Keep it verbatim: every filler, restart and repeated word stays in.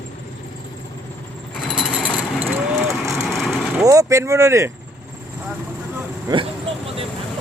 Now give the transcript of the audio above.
โอ้เป็นบ่เลยดิ